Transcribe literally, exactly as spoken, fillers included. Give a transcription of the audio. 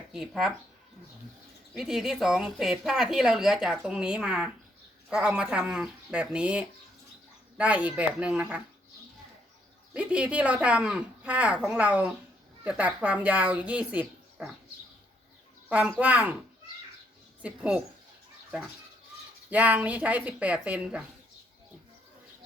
กีบพับ วิธีที่สองเศษผ้าที่เราเหลือจากตรงนี้มา ก็เอามาทำแบบนี้ได้อีกแบบหนึ่งนะคะ วิธีที่เราทำผ้าของเราจะตัดความยาวยี่สิบจ้ะความกว้างสิบหกจ้ะยางนี้ใช้สิบแปดเซนจ้ะ